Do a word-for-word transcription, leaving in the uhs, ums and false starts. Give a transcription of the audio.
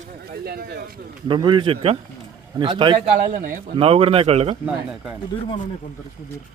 डोंबिवलीचे आहेत का? आणि स्थायिक? अजून काय कळालं नाही पण. नाव वगैरे नाही कळलं का? नाही नाही काय. सुधीर म्हणून आहे कोणतरी, सुधीर.